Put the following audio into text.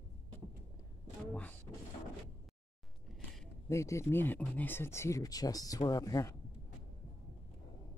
Wow. They did mean it when they said cedar chests were up here.